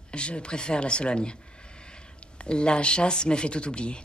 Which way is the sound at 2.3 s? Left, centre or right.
Left.